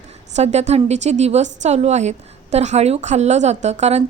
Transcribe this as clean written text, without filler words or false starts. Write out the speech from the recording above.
सध्या थंडीचे दिवस चालू आहेत, तर हळीव खाल्लं जातं, कारण.